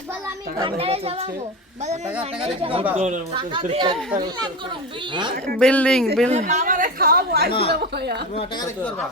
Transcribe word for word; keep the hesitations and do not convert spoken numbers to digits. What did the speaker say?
বল আমি ভান্ডারে যাবো, বল আমি ভান্ডারে যাবো। Building building.